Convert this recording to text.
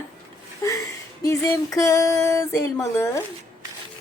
Bizim kız Elmalı.